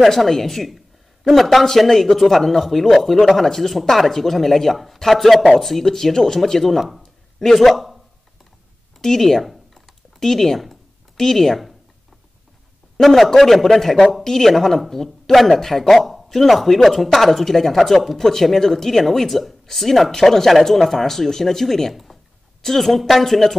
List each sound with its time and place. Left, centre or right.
0.0 s speech: centre
7.0 s a sound: centre
9.0 s computer keyboard: centre
10.2 s speech: centre
12.9 s speech: centre